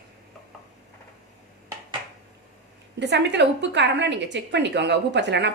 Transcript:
இந்த சமயத்தில் உப்பு காரம்லாம் நீங்கள் செக் பண்ணிக்கோங்க. உப்பு பத்தலைன்னா.